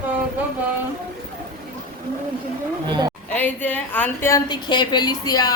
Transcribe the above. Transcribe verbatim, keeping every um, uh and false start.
বাবা, এই যে আনতে আনতে খেয়ে ফেলিছি।